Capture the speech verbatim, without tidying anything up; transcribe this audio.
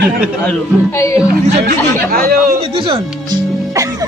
Aduh. Ayo. Ayo. Gigi, Jason.